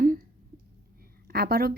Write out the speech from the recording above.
আবারও।